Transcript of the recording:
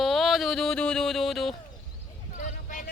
ดูดูดูดูดูดู